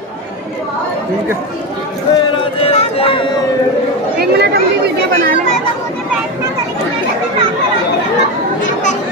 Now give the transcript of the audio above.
ठीक है। एक मिनट हम भी वीडियो बना लें।